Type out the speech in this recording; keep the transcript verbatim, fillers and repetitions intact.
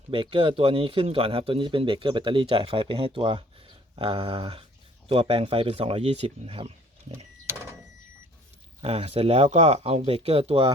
เบรกเกอร์ตัวนี้ขึ้นก่อนครับ ตัวนี้เป็นเบรกเกอร์แบตเตอรี่จ่ายไฟไปให้ตัว อ่าตัวแปลงไฟเป็น สองร้อยยี่สิบ นะครับ อ่าเสร็จแล้วก็เอาเบรกเกอร์ตัว